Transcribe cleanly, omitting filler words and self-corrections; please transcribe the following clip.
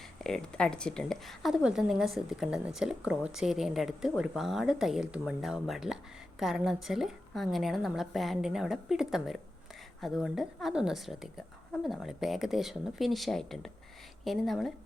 അടിച്ചിട്ടുണ്ട്. അതുപോലെ തന്നെ നിങ്ങൾ ശ്രദ്ധിക്കേണ്ടതെന്ന് വെച്ചാൽ ക്രോച്ച് ഏരിയേന്റെ അടുത്ത് ഒരുപാട് തയ്യൽ തുമ്പുണ്ടാവാൻ പാടില്ല. കാരണം വെച്ചാൽ അങ്ങനെയാണ് നമ്മളെ പാൻറ്റിന് അവിടെ പിടുത്തം വരും. അതുകൊണ്ട് അതൊന്ന് ശ്രദ്ധിക്കുക. അപ്പോൾ നമ്മളിപ്പോൾ ഏകദേശം ഒന്ന് ഫിനിഷ് ആയിട്ടുണ്ട്. ഇനി നമ്മൾ